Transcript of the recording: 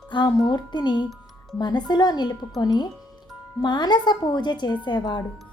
ఆ మూర్తిని మనసులో నిలుపుకొని మానస పూజ చేసేవాడు.